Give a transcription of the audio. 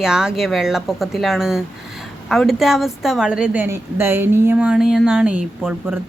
ആകെ വെള്ളപ്പൊക്കത്തിലാണ്. അവിടുത്തെ അവസ്ഥ വളരെ ദയനീയമാണ് എന്നാണ് ഇപ്പോൾ പുറത്തു.